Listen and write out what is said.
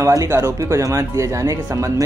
नाबालिग आरोपी को जमानत दिए जाने के संबंध में।